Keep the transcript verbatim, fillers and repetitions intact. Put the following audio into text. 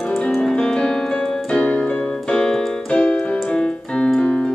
(no speech)